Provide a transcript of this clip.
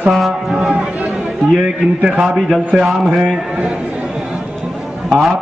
ये एक इंतखाबी जलसे आम है। आप।